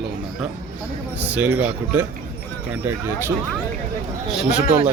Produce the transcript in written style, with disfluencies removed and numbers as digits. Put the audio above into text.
ఉందంట. సేల్ కాకుంటే కాంటాక్ట్ చేయొచ్చు. చూసేటోళ్ళు.